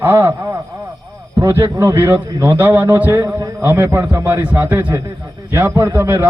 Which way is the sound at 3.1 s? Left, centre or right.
Right.